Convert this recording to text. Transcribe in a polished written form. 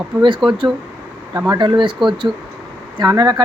పప్పు వేసుకోవచ్చు, టమాటాలు వేసుకోవచ్చు, చాలా రకాల.